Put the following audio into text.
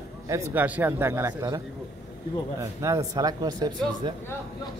Hepsi karşıya dangalakları. Evet, nerede salak varsa hepsi bizde.